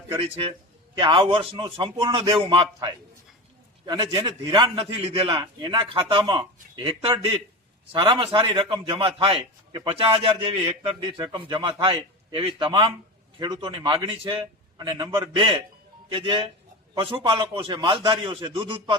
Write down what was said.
કરી છે કે આ વર્ષનું સંપૂર્ણ દેવું માફ થાય અને જેને ધિરાણ નથી લીધેલા એના ખાતામાં હેક્ટર દીઠ સારામાં સારી રકમ જમા થાય કે 50,000 જેવી હેક્ટર દીઠ રકમ જમા થાય એવી તમામ ખેડૂતોની માગણી છે. અને નંબર 2 કે જે પશુપાલકો છે, માલધારીઓ છે, દૂધ ઉત્પાદક.